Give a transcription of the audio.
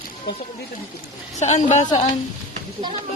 Pasok dito, dito. Saan ba? Saan?